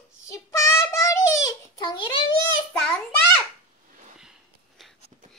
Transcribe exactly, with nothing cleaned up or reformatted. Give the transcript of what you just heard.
슈퍼도리 정의를 위해 싸운다.